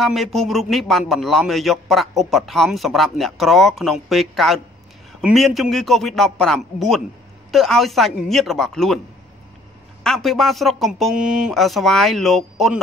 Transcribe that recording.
មេភូមិរូបនេះបានបន្លំយកប្រាក់ឧបត្ថម្ភសម្រាប់អ្នកក្រក្នុងពេលកើតមានជំងឺ Covid-19 ទៅឲ្យសាច់ញាតិរបស់ខ្លួន។ អភិបាលស្រុកកំពង់ស្វាយលោកអ៊ុន